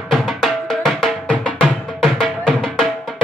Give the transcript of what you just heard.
(no speech)